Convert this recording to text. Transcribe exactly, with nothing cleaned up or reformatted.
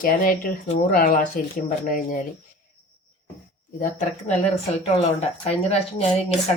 ക്കാനായിട്ട് നൂറാളാണ് ശരിക്കും പറഞ്ഞു കഴിഞ്ഞാൽ. ഇത് അത്രയ്ക്ക് നല്ല റിസൾട്ട് ഉള്ളതുകൊണ്ടാണ്. കഴിഞ്ഞ പ്രാവശ്യം ഞാൻ ഇങ്ങനെ.